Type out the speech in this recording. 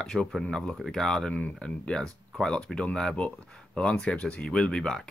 Catch up and have a look at the garden, and yeah, there's quite a lot to be done there, but the landscape says he will be back.